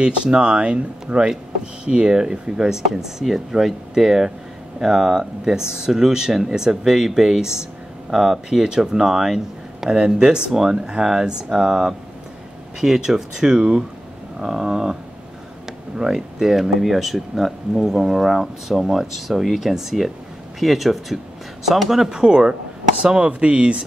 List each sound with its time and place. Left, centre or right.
0.4 s speech: right; by 15.0 s centre
16.0 s speech: centre
22.1 s speech: right